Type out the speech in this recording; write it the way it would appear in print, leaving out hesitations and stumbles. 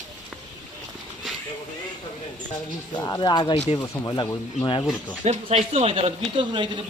আরে আগাইতে সময় লাগবে, নয়া গরু তো। সাইজ তো ভাই তারা ভিতর ঘুরাইতে।